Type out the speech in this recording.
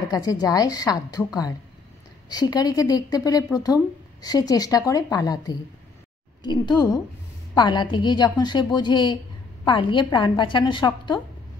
কাছে যায় সাধ্য কার? শিকারীকে দেখতে পেলে প্রথম সে চেষ্টা করে পালাতে, কিন্তু পালাতে গিয়ে যখন সে বোঝে পালিয়ে প্রাণ বাঁচানো শক্ত,